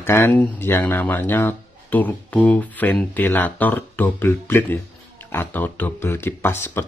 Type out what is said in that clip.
Kan yang namanya turbo ventilator double blade ya, atau double kipas.